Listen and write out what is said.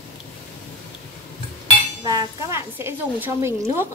Và các bạn sẽ dùng cho mình nước.